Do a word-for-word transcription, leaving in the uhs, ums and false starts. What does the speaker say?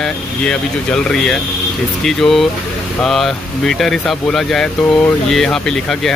ये अभी जो जल रही है इसकी जो आ, मीटर हिसाब बोला जाए तो ये यहाँ पे लिखा गया है।